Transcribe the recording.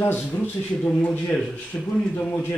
Zwrócę się do młodzieży, szczególnie do młodzieży.